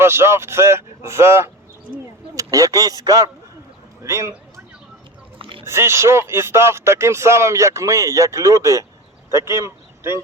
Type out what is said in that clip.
Вважав це за якийсь скарб. Він зійшов і став таким самим, як ми, як люди, таким.